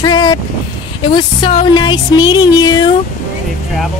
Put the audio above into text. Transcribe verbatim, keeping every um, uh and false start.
Trip. It was so nice meeting you. Safe travel.